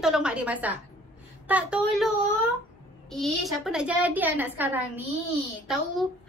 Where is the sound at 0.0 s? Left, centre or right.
Centre.